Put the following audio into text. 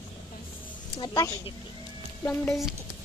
Lepas. Belum rezeki.